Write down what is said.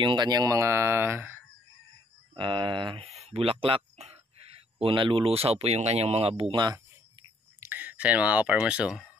Yung kanyang mga bulaklak o nalulusaw po yung kanyang mga bunga. So yan mga ka-farmers, oh.